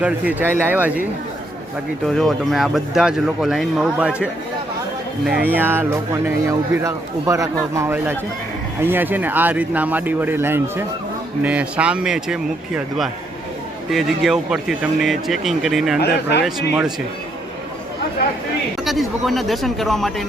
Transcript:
આગળથી ચાલ્યા આવ્યા છીએ. બાકી તો જુઓ તમે, આ બધા જ લોકો લાઈનમાં ઊભા છે ને અહીંયા લોકોને અહીંયા ઊભા રાખવામાં આવેલા છે. અહીંયા છે ને આ રીતના માડીવડી લાઈન છે ને સામે છે મુખ્ય દ્વાર. તે જગ્યા ઉપરથી તમને ચેકિંગ કરીને અંદર પ્રવેશ મળશે. દ્વારકાધીશ ભગવાનના દર્શન કરવા માટે.